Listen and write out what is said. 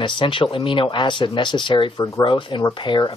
Essential amino acid necessary for growth and repair of